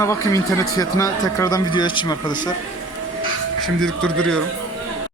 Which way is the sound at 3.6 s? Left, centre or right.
Centre.